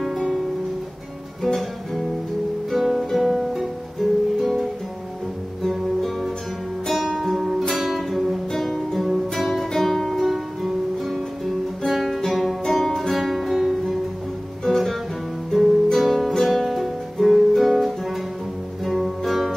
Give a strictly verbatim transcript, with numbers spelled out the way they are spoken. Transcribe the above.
(no speech)